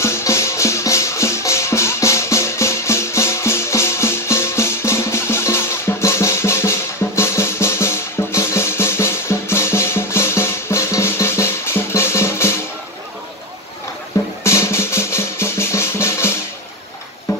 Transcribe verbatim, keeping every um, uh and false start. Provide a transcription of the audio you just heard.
(no speech)